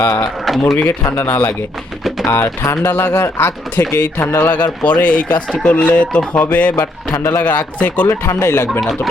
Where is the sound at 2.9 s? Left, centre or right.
Left.